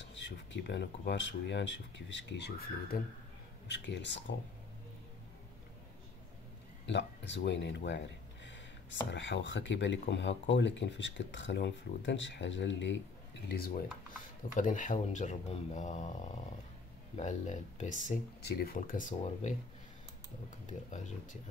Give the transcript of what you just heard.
شوف كيبانو كبار شوية، نشوف كيفاش كيجيو في الودن، واش كيلصقوا. لا زوينين واعرين الصراحة، واخا كيبان لكم هكا ولكن فاش كتدخلهم في الودن شي حاجة اللي زوينة. Donc غادي نحاول نجربهم مع ال PC، التليفون كنصور به. Donc ندير ajouter.